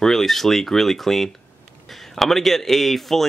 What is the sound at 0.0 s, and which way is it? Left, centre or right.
Speech, centre.